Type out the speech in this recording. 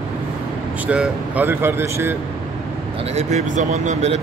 İşte Kadir kardeşi yani epey bir zamandan beri.